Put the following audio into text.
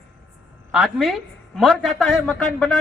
आदमी मर जाता है मकान बना।